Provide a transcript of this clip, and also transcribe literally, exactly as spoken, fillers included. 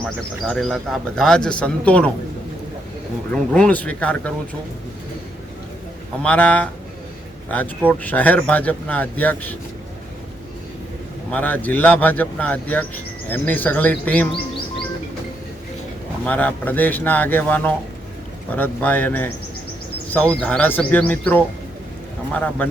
માટે પધારેલા હતા. આ બધા જ સંતોનો હું ઋણ સ્વીકાર કરું છું. અમારા રાજકોટ શહેર ભાજપના અધ્યક્ષ, અમારા જિલ્લા ભાજપના અધ્યક્ષ, એમની સઘળી ટીમ, અમારા પ્રદેશના આગેવાનો ભરતભાઈ અને સૌ ધારાસભ્ય મિત્રો, અમારા બંને.